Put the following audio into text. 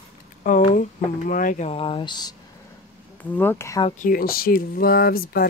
Oh my gosh. Look how cute. And she loves butter.